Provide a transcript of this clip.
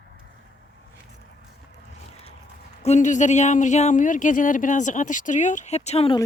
Gündüzleri yağmur yağmıyor, geceleri birazcık atıştırıyor. Hep çamur oluyor.